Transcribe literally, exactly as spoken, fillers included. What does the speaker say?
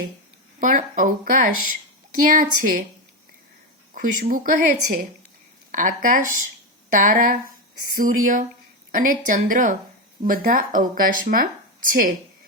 પણ અવકાશ ક્યાં છે? ખુશ્બુ કહે છે, આકાશ, તારા, સૂર્ય અને ચંદ્ર બધા અવકાશમાં છે.